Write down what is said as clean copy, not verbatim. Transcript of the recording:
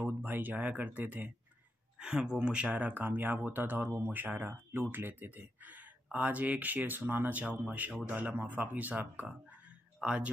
भाई जाया करते थे, वो मुशायरा कामयाब होता था और वो मुशायरा लूट लेते थे। आज एक शेर सुनाना चाहूँगा शहूद आलम आफ़ाक़ी साहब का। आज।